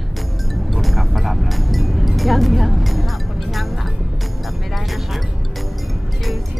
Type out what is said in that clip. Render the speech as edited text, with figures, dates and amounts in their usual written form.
คนขับก็หลับแล้ว ยังหลับคนนี้ห้ามหลับหลับไม่ได้นะคะ ชิว